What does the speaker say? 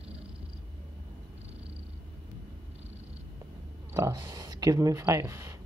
Tas, give me five.